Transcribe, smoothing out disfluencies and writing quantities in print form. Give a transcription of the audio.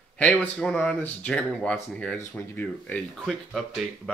Hey, what's going on? This is Jeremy Watson here. I just want to give you a quick update about